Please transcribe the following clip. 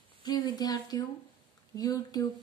प्रिय विद्यार्थियों, YouTube।